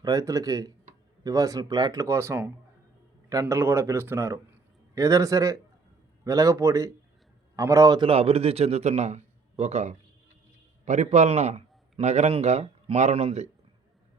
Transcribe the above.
రైతులకి ఇవ్వాల్సిన ప్లాట్ల కోసం టెండర్లు కూడా పిలుస్తున్నారు. ఏదైనా సరే వెలగపూడి అమరావతిలో అభివృద్ధి చెందుతున్న ఒక పరిపాలన నగరంగా మారనుంది.